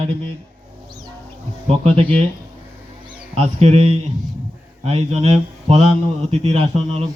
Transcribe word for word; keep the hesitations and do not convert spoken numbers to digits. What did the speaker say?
একাডেমির পক্ষ থেকে আজকের এই আয়োজনে প্রধান অতিথির আসন।